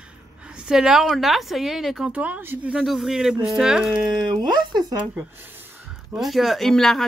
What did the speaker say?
C'est là, on l'a, ça y est, il est content. J'ai plus besoin d'ouvrir les boosters. Ouais, c'est ça, quoi. Ouais, parce que il me l'a.